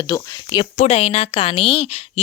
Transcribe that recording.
ఎప్పుడైనా కానీ.